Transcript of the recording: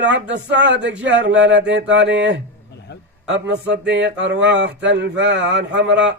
عبد الصادق جارنا ناديت عليه، ابن الصديق أرواح تلفان حمراء.